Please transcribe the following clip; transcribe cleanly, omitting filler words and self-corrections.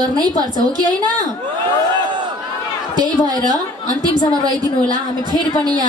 गर्नै पर्छ, हो कि होइन? त्यही भएर अन्तिमसम्म रहिदिनु होला। हामी फेरि पनि यहाँ।